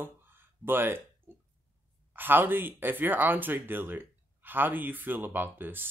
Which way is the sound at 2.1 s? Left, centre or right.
Right.